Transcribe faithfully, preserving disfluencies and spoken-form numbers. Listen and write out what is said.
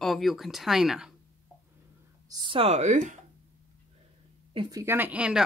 of your container. So if you're going to end up